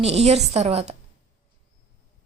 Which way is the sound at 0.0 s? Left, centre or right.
Right.